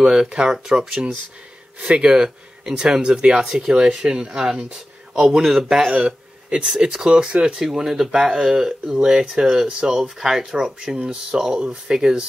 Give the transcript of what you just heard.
Character Options figure in terms of the articulation, and or one of the better. It's closer to one of the better later sort of character options sort of figures.